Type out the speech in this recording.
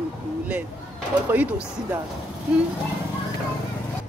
You will learn. But for you to sit down.